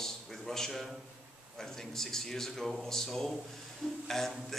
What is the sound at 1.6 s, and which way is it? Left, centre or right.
A man's voice, centre.